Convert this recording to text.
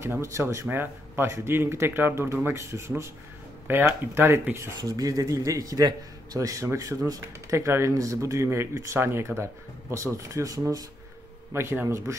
Makinamız çalışmaya başlıyor. Diyelim ki tekrar durdurmak istiyorsunuz veya iptal etmek istiyorsunuz. Bir de değil de iki de çalıştırmak istiyorsunuz. Tekrar elinizi bu düğmeye 3 saniye kadar basılı tutuyorsunuz. Makinamız bu.